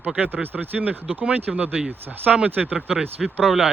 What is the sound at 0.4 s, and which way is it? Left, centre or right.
Speech, right.